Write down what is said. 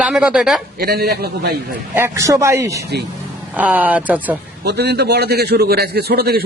দামে কত এটা? এটা নিলে 1,22,000 ভাই। 122? জি। আচ্ছা আচ্ছা। প্রতিদিন তো বড় থেকে শুরু করে, আজকে ছোট থেকে।